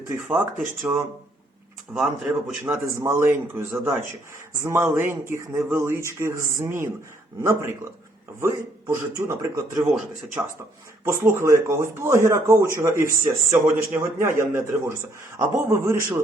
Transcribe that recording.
Ті факти, що вам треба починати з маленької задачі, з маленьких невеличких змін. Наприклад, ви по життю, наприклад, тривожитеся часто. Послухали якогось блогера, коучера, і все, з сьогоднішнього дня я не тривожуся. Або ви вирішили.